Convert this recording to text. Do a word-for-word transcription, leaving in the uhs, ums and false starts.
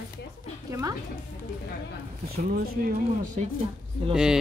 ¿Qué más? Pues solo eso llevamos aceite. El Eh,